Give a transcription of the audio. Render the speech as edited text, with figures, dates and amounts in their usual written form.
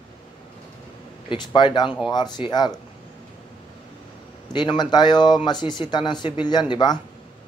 Expired ang ORCR. Hindi naman tayo masisita ng civilian, di ba?